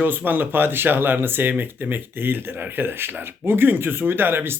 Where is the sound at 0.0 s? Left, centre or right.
Right.